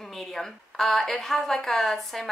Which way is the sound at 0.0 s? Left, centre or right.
Centre.